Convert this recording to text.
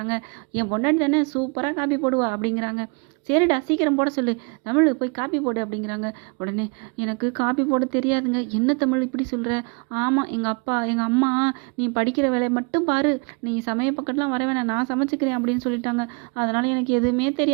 என் பொண்டாட்டி தானே சூப்பராக காப்பி போடுவா அப்படிங்கிறாங்க. சரிடா சீக்கிரம் போட சொல்லு, தமிழ் போய் காப்பி போடு அப்படிங்கிறாங்க. உடனே எனக்கு காப்பி போட தெரியாதுங்க. என்ன தமிழ் இப்படி சொல்கிற? ஆமாம், எங்கள் அப்பா எங்கள் அம்மா நீ படிக்கிற வேலையை மட்டும் பாரு, நீ சமைய பக்கத்துலாம் வர வேணாம், நான் சமைச்சிக்கிறேன் அப்படின்னு சொல்லிட்டாங்க. அதனால் எனக்கு எதுவுமே தெரியாது.